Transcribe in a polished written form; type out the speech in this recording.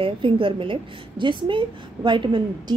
Finger millet, जिसमें vitamin D.